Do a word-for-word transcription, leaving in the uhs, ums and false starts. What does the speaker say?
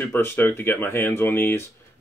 Super stoked to get my hands on these.